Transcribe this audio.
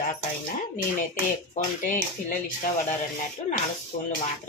దాకైనా. నేనైతే ఎక్కువ ఉంటే పిల్లలు ఇష్టపడరు అన్నట్టు 4 స్పూన్లు మాత్రమే.